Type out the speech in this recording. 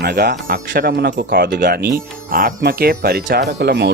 అనగా అక్షరమునకు కాదుగాని ఆత్మకే పరిచారకులమౌ.